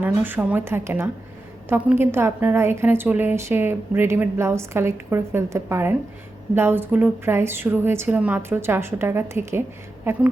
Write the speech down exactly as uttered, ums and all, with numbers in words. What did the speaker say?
বানানোর সময় থাকে না, তখন কিন্তু আপনারা এখানে চলে এসে readymade blouse collect করে ফেলতে পারেন। ব্লাউজগুলোর প্রাইস শুরু হয়েছিল মাত্র চারশো টাকা থেকে। এখন।